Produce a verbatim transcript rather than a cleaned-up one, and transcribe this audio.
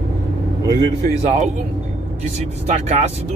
Mas ele fez algo que se destacasse do